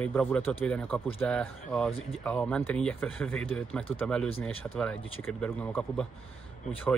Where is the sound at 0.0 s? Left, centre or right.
Centre.